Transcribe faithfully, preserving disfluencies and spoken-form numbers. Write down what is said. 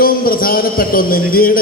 പ്രധാനപ്പെട്ട ഒന്ന് ഇന്ത്യയുടെ.